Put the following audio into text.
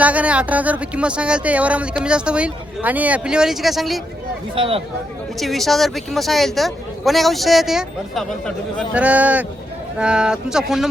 लागण आहे, 18,000 रुपये किंमत सांगायला, ते व्यवहारामध्ये कमी जास्त होईल. आणि पिलेवालीची काय सांगली? 20,000. हिची 20,000 रुपये किंमत सांगायला. तर कोण्या गावची शेळ्या ते? बरसा, बरसा, डुबी. तर तुमचा फोन नंबर.